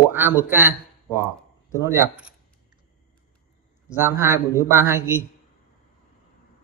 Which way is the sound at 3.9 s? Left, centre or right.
Centre.